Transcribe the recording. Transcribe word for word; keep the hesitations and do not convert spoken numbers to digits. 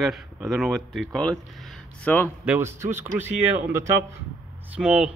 I don't know what you call it. So there was two screws here on the top, small.